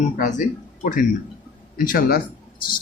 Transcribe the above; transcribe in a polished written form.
কাজই কঠিন না ইনশাল্লাহ।